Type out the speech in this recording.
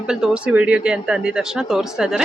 ತೋರಿಸಿ ವಿಡಿಯೋಗೆ ಅಂತ ಅಂದಿದ ತಕ್ಷಣ ತೋರಿಸ್ತಾ ಇದ್ದಾರೆ.